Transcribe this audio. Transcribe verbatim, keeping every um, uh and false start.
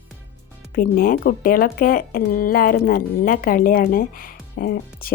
പിന്നെ കുട്ടികളൊക്കെ എല്ലാവരും നല്ല കളിയാണ്.